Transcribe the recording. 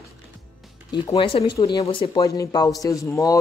E com essa misturinha você pode limpar os seus móveis.